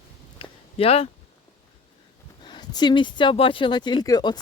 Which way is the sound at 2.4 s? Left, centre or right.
Centre.